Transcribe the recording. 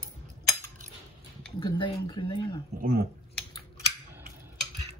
Ganda yung green na yun ah. Ako mo.